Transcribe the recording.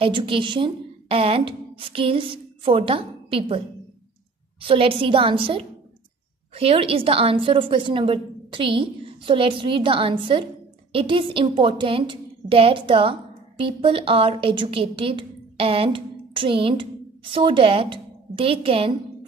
Education and skills for the people. So let's see the answer. Here is the answer of question number 3. So let's read the answer. It is important that the people are educated and trained so that they can